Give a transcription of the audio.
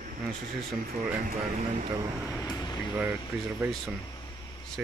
Association for Environmental Preservation.